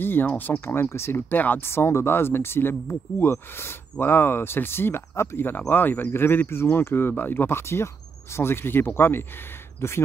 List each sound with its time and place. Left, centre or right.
0.0 s speech: left
1.3 s speech: left